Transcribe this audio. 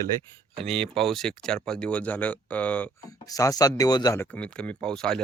आहे आणि पाऊस एक 4-5 दिवस झालं, 6-7 दिवस झालं कमीत कमी पाऊस आला.